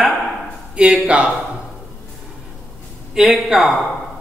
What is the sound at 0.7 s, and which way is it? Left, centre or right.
Speech, centre.